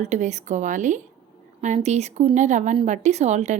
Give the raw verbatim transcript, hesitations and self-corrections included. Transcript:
వేసుకోవాలి. మనం తీసుకున్న రవ్వను బట్టి సాల్ట్.